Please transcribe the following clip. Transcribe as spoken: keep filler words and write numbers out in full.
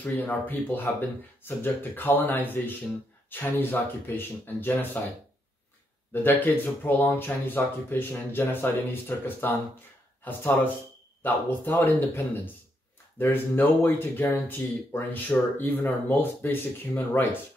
And our people have been subject to colonization, Chinese occupation, and genocide. The decades of prolonged Chinese occupation and genocide in East Turkestan has taught us that without independence, there is no way to guarantee or ensure even our most basic human rights.